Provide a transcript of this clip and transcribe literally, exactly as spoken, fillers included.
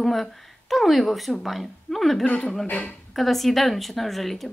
Думаю, да ну его все в баню. Ну, наберу, то наберу. Когда съедаю, начинаю жалеть.